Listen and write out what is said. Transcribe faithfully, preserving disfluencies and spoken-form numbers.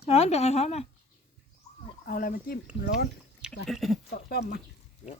ช้อนไปเอาช้อนมา เอาอะไรมาจิ้มมันร้อนไปเกาะซ่อมมา Yeah.